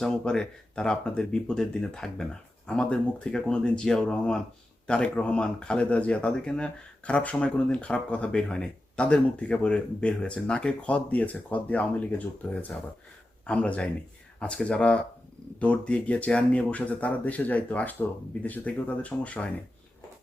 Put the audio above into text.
করে, তারা আপনাদের বিপদের দিনে থাকবে না। আমাদের মুখ থেকে কোনোদিন জিয়াউর রহমান, তারেক রহমান, খালেদা জিয়া, তাদেরকে না খারাপ সময় কোনোদিন খারাপ কথা বের হয়নি, তাদের মুখ থেকে বের হয়েছে। নাকে খত দিয়েছে, খত দিয়ে আওয়ামী লীগে যুক্ত হয়েছে, আবার আমরা যাইনি। আজকে যারা দৌড় দিয়ে গিয়ে চেয়ার নিয়ে বসেছে তারা দেশে যাইতো, আসতো, বিদেশে থেকেও তাদের সমস্যা হয়নি।